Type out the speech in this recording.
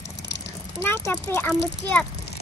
น่าจะเป็นอามุเจี๊ยบ